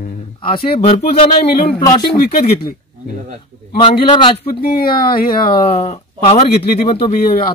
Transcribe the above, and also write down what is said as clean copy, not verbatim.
असे भरपूर जणांनी मिळून प्लॉटिंग विकत घेतली. मांगीला राजपूतनी पावर घेतली ती, पण तो.